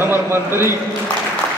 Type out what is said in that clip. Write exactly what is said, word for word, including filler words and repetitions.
हमार मंत्री।